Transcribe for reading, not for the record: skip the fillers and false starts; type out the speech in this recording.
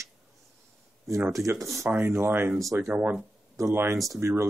You know, to get the fine lines. Like I want the lines to be really